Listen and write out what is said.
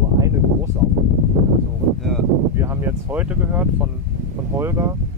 Nur eine große auf den Azoren. Ja. Wir haben jetzt heute gehört von Holger,